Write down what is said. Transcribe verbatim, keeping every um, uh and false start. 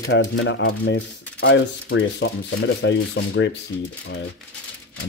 Because I not have my oil spray or something, so I just I use some grapeseed oil. And